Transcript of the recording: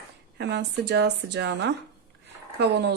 Hemen sıcağı sıcağına kavanoz.